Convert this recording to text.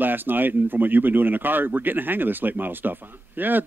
Last night and from what you've been doing in the car, we're getting a hang of this late model stuff, huh? Yeah,